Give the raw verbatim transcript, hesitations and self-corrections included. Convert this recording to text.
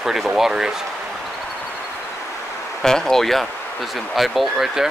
Pretty the water is. Huh? Oh yeah. There's an eye bolt right there.